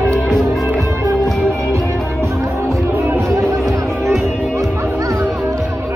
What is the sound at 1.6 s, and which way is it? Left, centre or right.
Music, right.